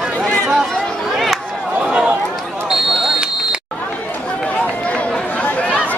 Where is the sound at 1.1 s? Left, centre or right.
Centre.